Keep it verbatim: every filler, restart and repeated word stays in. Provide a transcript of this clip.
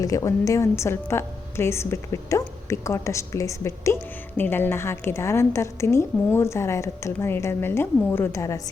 ಒಂದೇ ಒಂದು ಸ್ವಲ್ಪ ಪ್ಲೇಸ್ ಬಿಟ್ಬಿಟ್ಟು, ಪಿಕಾಟಷ್ಟು ಪ್ಲೇಸ್ ಬಿಟ್ಟು ನೀಡಲ್ನ ಹಾಕಿ ದಾರನ ತರ್ತೀನಿ. ಮೂರು ದಾರ ಇರುತ್ತಲ್ವ ನೀಡಲ್ ಮೇಲೆ, ಮೂರು ದಾರ.